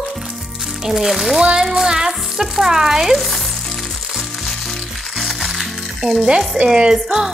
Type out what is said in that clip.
And we have one last surprise. And this is,